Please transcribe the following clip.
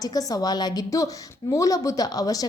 ಸವಾಲಾಗಿದ್ದು, ಮೂಲಭೂತ ಅವಶ್ಯಕ.